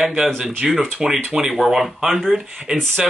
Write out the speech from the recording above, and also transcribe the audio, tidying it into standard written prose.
Handguns in June of 2020 were 107.